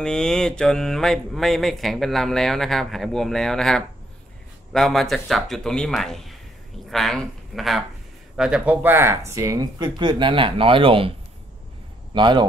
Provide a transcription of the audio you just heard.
นี้จนไม่แข็งเป็นลำแล้วนะครับ หายบวมแล้วนะครับ เรามาจะจับจุดตรงนี้ใหม่ อีกครั้งนะครับ เราจะพบว่าเสียงคลืดๆนั้นน่ะน้อยลง น้อยลง